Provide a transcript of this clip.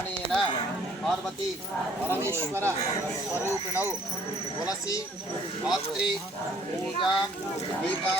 Parvati పరమేశ్వర స్వరూపిణౌ తులసి Patri పూజా దీప.